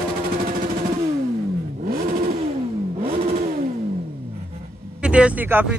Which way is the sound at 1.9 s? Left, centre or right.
Right.